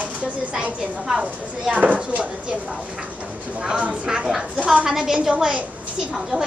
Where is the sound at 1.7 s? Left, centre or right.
Right.